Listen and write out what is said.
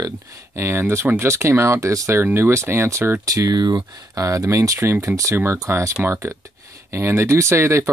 And this one just came out. It's their newest answer to the mainstream consumer class market. And they do say they